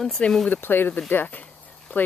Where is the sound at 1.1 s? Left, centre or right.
Left.